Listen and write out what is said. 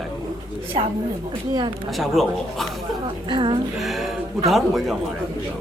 ရှာဘူးလေပေါ့။ အပြင်က အရှာဘူးတော့ဗောဟိုဒါတော့ဝင်ကြပါတယ်။